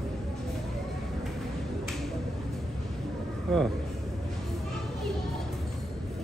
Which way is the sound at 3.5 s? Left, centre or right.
Centre.